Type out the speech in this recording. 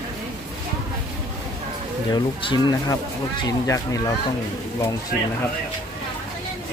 เดี๋ยวลูกชิ้นนะครับ ลูกชิ้นยักษ์นี่เราต้องลองชิมนะครับ